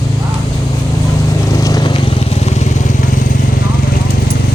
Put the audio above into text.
(no speech)